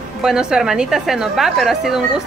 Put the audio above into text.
Bueno, su hermanita se nos va, pero ha sido un gusto.